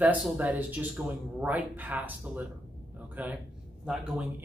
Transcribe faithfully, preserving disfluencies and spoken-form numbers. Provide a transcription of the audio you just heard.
Vessel that is just going right past the liver, okay? Not going